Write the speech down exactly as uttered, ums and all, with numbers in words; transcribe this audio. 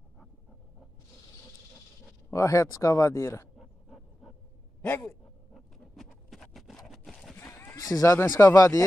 Olha a reta escavadeira. Precisar de uma escavadeira.